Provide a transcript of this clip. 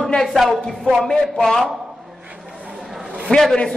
Nèg sa yo ki fòme pa Frères de.